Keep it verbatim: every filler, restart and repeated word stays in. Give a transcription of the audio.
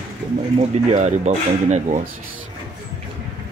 Tem uma imobiliária, o balcão de negócios.